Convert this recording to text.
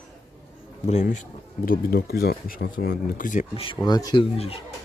Bu neymiş? Bu da 1966, 1970 model Challenger.